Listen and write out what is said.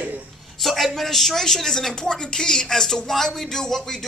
So administration is an important key as to why we do what we do.